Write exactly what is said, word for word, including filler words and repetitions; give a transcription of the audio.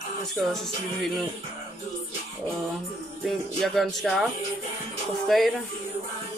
Jeg skal også slibe helt ned. Og det, jeg gør den skarp på fredag.